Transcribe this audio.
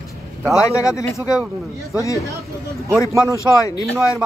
2.5 টাকা দিয়ে লিচুকে যদি গরিব মানুষ হয়, নিম্ন আয়ের।